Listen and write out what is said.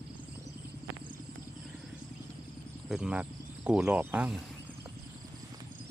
เพิ่นมากู้รอบมั้ง